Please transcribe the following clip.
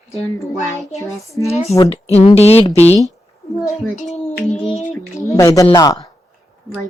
Then righteousness would indeed be would indeed be by the law. By